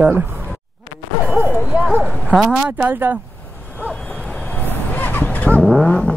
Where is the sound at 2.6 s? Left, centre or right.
Right.